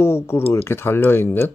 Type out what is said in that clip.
으로 이렇게 달려있는.